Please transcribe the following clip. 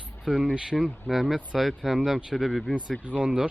Nişin Mehmet Said Hemdem Çelebi 1814.